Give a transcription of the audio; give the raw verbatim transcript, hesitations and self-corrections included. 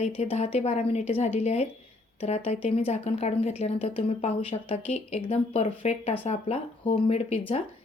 इथे दहा ते बारा मिनिटे झालेली आहेत. तर आता इथे मी झाकण काढून घेतल्यानंतर तुम्ही पाहू शकता की एकदम परफेक्ट असा आपला होममेड पिझ्झा.